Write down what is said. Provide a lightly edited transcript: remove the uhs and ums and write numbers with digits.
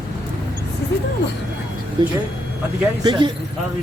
Sizi de alalım. Peki. Hadi gel Peki.